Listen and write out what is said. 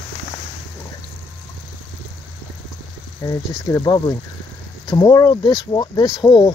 And it just get a bubbling. Tomorrow this hole